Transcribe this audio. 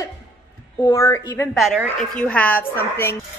Or even better, if you have something.